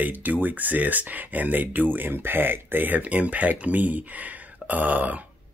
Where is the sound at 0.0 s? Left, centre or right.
Right.